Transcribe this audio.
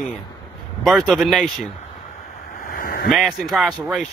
Birth of a Nation. Mass incarceration.